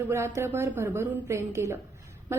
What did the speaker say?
रात्रभर भरभरून प्रेम केलं. मला.